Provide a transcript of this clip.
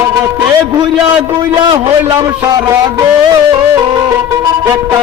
জগতে ঘুরিয়া ঘুরিয়া হইলাম সারা গো। একটা।